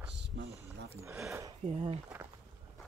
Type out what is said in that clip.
Smell of lavender. Yeah.